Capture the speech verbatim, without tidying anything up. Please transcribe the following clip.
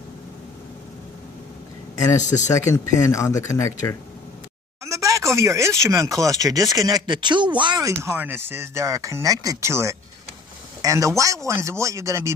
And it's the second pin on the connector. On the back of your instrument cluster, disconnect the two wiring harnesses that are connected to it. And the white ones are what you're gonna be